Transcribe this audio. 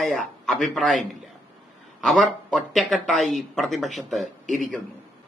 അഭിപ്രായമില്ല. അവർ ഒറ്റക്കെട്ടായി പ്രതിപക്ഷത്ത് ഇരിക്കുന്നു.